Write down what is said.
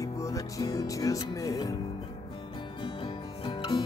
People that you just met.